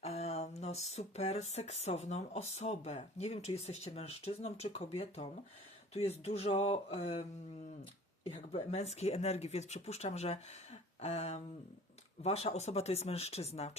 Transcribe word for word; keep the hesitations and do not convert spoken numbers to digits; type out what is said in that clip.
no, super seksowną osobę. Nie wiem, czy jesteście mężczyzną, czy kobietą. Tu jest dużo um, jakby męskiej energii, więc przypuszczam, że um, wasza osoba to jest mężczyzna.